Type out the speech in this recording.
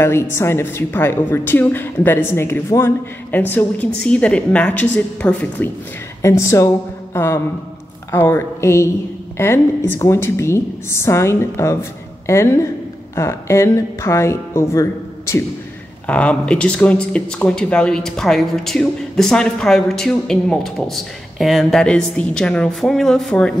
Evaluate sine of 3 pi over 2, and that is negative 1. And so we can see that it matches it perfectly. And so our AN is going to be sine of n pi over 2. It's going to evaluate pi over 2, the sine of pi over 2 in multiples. And that is the general formula for